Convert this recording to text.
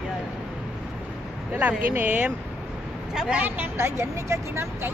Để làm kỷ niệm. Sao anh em lợi vịnh đi cho chị Năm chạy.